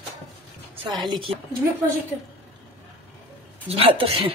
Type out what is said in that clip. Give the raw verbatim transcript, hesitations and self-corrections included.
صح عليك. نجيب لك projecteur. جماعة الخير.